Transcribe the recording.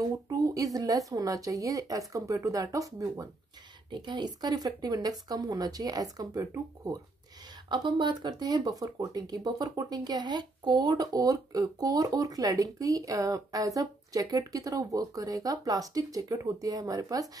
Mu 2 is less होना चाहिए as compare to that of mu 1, ठीक है। इसका रिफ्रैक्टिव इंडेक्स कम होना चाहिए as compare to core. अब हम बात करते हैं बफर कोटिंग की। बफर कोटिंग क्या है? कोर और क्लैडिंग की as a jacket की तरह वर्क करेगा। प्लास्टिक जैकेट होती है हमारे पास।